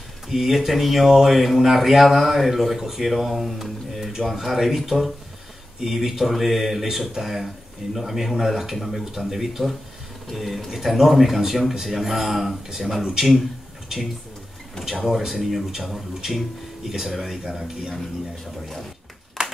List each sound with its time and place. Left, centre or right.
0.3 s speech: centre
14.9 s speech: centre
19.4 s clapping: right